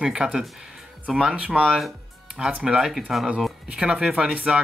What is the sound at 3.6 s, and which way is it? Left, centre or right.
Speech, centre.